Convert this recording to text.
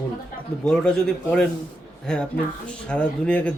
আপনি বড়টা যদি পড়েন, হ্যাঁ, আপনি সারা দুনিয়াকে।